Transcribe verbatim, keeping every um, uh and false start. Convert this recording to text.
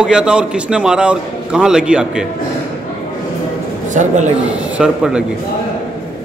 हो गया था और किसने मारा और कहाँ लगी आपके? सर पर लगी। सर पर लगी।